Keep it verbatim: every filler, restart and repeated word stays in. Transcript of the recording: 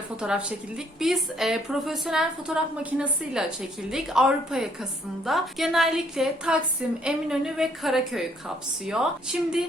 Fotoğraf çekildik. Biz e, profesyonel fotoğraf makinesiyle çekildik. Avrupa yakasında. Genellikle Taksim, Eminönü ve Karaköy'ü kapsıyor. Şimdi